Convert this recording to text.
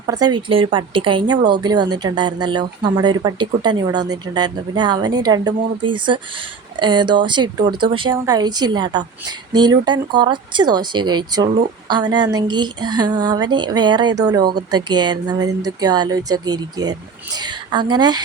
അപ്പുറത്തെ വീട്ടിലെ ഒരു പട്ടി കഴിഞ്ഞ വ്ളോഗിൽ വന്നിട്ടുണ്ടായിരുന്നല്ലോ, നമ്മുടെ ഒരു പട്ടിക്കുട്ടൻ ഇവിടെ വന്നിട്ടുണ്ടായിരുന്നു. പിന്നെ അവന് 2-3 പീസ് ദോശ ഇട്ട് കൊടുത്തു. പക്ഷേ അവൻ കഴിച്ചില്ല കേട്ടോ. നീലൂട്ടൻ കുറച്ച് ദോശയേ കഴിച്ചുള്ളൂ. അവനാണെങ്കിൽ അവന് വേറെ ഏതോ ലോകത്തൊക്കെ ആയിരുന്നു. അവനെന്തൊക്കെയോ ആലോചിച്ചൊക്കെ ഇരിക്കുകയായിരുന്നു. അങ്ങനെ.